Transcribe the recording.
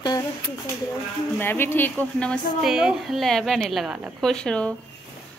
मैं भी ठीक हूँ, नमस्ते। ले भैने, लगा ला, खुश रहो।